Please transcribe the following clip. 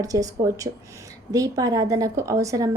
చేసుకోవచ్చు. దీపారాధనకు అవసరమైన.